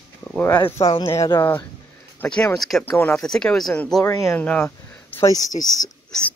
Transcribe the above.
Where I found that, my cameras kept going off. I think I was in Lori and Feisty's.